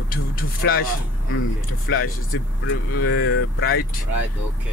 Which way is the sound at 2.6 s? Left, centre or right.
Left.